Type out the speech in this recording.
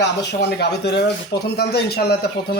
আদর্শ মানে গাভী তৈরি হবে। প্রথম টানতে ইনশাল্লাহ প্রথমে।